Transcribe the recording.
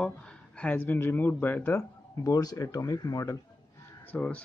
has been removed by the Bohr's atomic model. So.